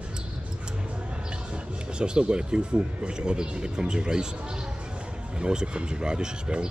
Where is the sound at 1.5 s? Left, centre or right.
Right.